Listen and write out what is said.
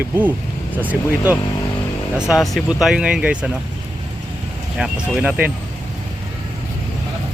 Cebu. Sa Cebu ito. Nasa Cebu tayo ngayon, guys, ano. Ayan, pasukin natin.